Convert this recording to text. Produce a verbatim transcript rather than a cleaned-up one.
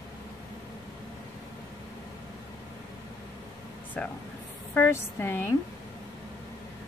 So, first thing